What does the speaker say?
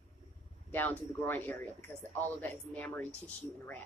down to the groin area, because all of that is mammary tissue in rats.